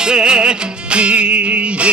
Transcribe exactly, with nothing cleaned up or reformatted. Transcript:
Ти.